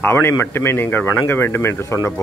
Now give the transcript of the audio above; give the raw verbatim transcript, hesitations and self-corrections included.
அவனை மட்டுமே நீங்கள் வணங்க வேண்டும் என்று சொன்னபோது.